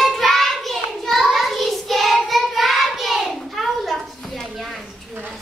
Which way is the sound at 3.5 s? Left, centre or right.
Centre.